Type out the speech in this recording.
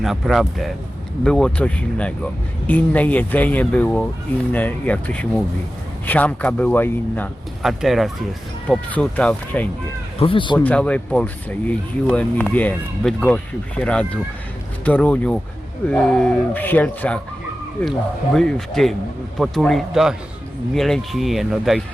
Naprawdę, było coś innego. Inne jedzenie było, inne, jak to się mówi, siamka była inna, a teraz jest popsuta wszędzie. Po Powiedz mi, całej Polsce jeździłem i wiem, w Bydgoszczy, w Sieradzu, w Toruniu, w Sielcach, w tym, w Potuli, no, w Mielęcinie, no daj.